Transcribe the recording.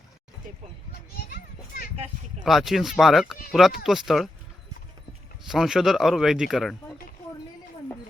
ते पण एकाच ठिकाणी. प्राचीन स्मारक, पुरातत्व स्थळ, संशोधन और वैदिकरण. पण ते कोरलेले मंदिर.